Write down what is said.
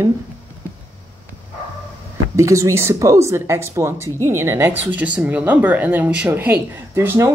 Because we supposed that x belonged to union and x was just some real number, and then we showed, hey, there's no